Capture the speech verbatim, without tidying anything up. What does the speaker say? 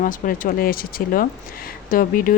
নামাজ পড়ে চলে এসেছিল। তো ভিডিও।